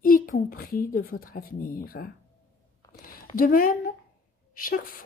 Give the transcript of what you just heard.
y compris de votre avenir. De même, chaque